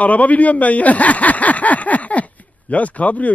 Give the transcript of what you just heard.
Araba biliyorum ben ya. Ya kabrio.